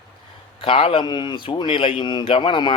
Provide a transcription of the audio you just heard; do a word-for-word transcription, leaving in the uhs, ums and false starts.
காலமும் சூழ்நிலையும் கவனமாக.